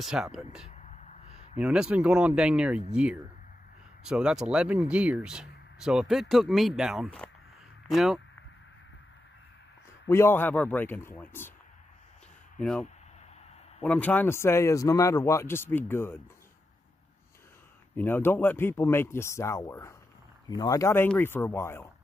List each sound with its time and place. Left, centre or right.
0.0 s speech: centre
0.7 s gasp: left
1.6 s speech: centre
10.0 s speech: centre
12.5 s speech: centre
13.8 s speech: centre
17.9 s speech: centre